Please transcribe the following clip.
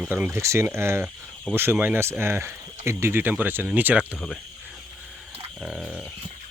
কারণ ভ্যাকসিন অবশ্যই -8 ডিগ্রি টেম্পারেচারের নিচে রাখতে হবে।